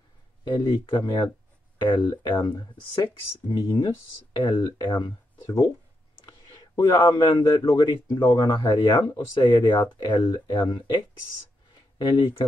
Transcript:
Är lika med ln6 minus ln2. Och jag använder logaritmlagarna här igen och säger det att lnx är lika